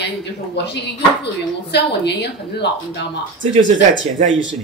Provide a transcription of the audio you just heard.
眼里就是我是一个优秀的员工，虽然我年龄很老，你知道吗？这就是在潜在意识里。